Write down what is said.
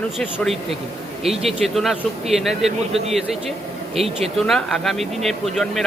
মানুষের শরীর থেকে। এই যে চেতনা শক্তি এনাদের মধ্যে দিয়ে এসেছে, এই চেতনা আগামী দিনের প্রজন্মের।